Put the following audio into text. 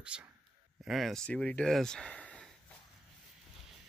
All right, let's see what he does.